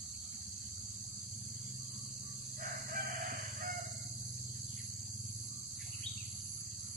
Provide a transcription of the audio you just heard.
(no speech)